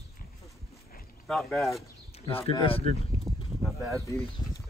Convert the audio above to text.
Not bad. Not bad. That's good. Not bad, baby.